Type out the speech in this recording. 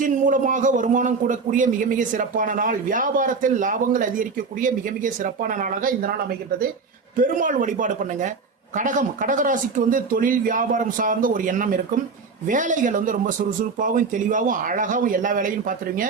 மூலமாக வருமானம் கூடக்கூடிய மிக மிக சிறப்பான நாள். வியாபாரத்தில் லாபங்கள் அதிகரிக்கக்கூடிய மிக மிக சிறப்பான நாளாக இந்த நாள் அமைகின்றது. பெருமாள் வழிபாடு பண்ணுங்க. கடகராசிக்கு வந்து தொழில் வியாபாரம் சார்ந்த ஒரு எண்ணம் இருக்கும். வேலைகள் வந்து ரொம்ப சுறுசுறுப்பாகவும் தெளிவாகவும் அழகாகவும் எல்லா வேலையும் பார்த்துருவீங்க.